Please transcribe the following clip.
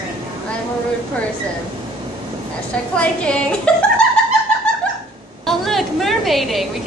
I'm a rude person. Hashtag planking. Oh look, mermaiding. We